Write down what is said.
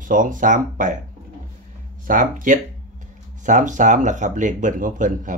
238 37 33 ล่ะครับ เลขเบิ้ลของเพิ่นครับ